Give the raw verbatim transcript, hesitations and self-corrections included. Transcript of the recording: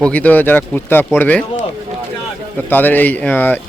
প্রকৃত যারা কুর্তা পরবে, তো তাদের এই।